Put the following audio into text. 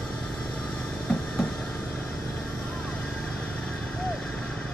(no speech)